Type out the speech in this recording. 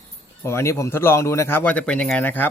อันนี้ผมทดลองดูนะครับ ว่าจะเป็นยังไงนะครับ